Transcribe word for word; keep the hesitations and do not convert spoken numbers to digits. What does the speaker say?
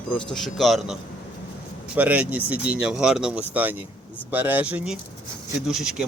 Просто шикарно. Передні сидіння в гарному стані збережені. Сідушечки.